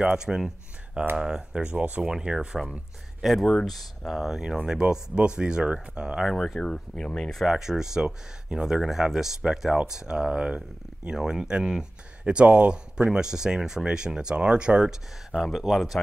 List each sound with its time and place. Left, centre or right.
0.0 s speech: centre
2.0 s speech: centre
3.2 s speech: centre
6.3 s speech: centre
6.6 s speech: centre
7.4 s speech: centre
12.4 s speech: right
13.1 s speech: centre
15.3 s speech: centre